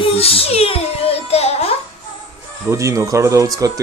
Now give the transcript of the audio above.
ロディの体を使って。